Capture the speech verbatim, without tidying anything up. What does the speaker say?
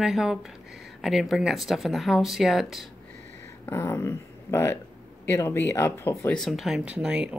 I hope. I didn't bring that stuff in the house yet, um, but it'll be up hopefully sometime tonight.